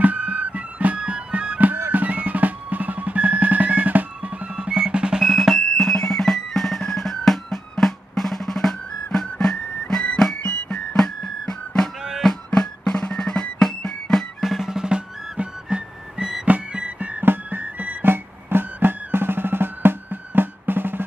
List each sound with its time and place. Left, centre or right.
0.0 s music: right
1.9 s music: right; by 5.2 s centre
5.2 s music: centre
14.4 s music: centre; by 16.9 s right
17.2 s music: right
18.0 s music: right